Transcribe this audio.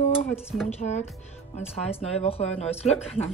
Heute ist Montag und es heißt neue Woche, neues Glück. Nein.